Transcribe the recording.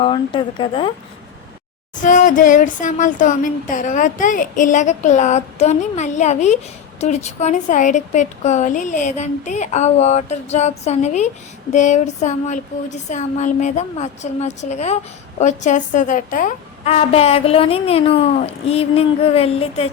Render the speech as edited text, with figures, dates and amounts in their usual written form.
బాగుంటుంది కదా. సో దేవుడి సామాన్లు తోమిన తర్వాత ఇలాగ క్లాత్తోని మళ్ళీ అవి తుడుచుకొని సైడ్కి పెట్టుకోవాలి. లేదంటే ఆ వాటర్ డ్రాప్స్ అనేవి దేవుడి సామాన్లు, పూజ సామాన్ల మీద మచ్చలు మచ్చలుగా వచ్చేస్తుందట. ఆ బ్యాగ్లోని నేను ఈవినింగ్ వెళ్ళి.